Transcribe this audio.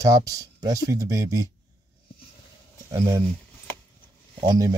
Taps, breastfeed the baby, and then on they.